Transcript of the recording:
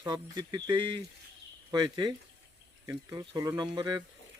সব জিপিতেই হয়েছে, কিন্তু 16 নম্বরের।